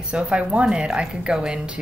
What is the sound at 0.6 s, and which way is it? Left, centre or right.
Speech, centre.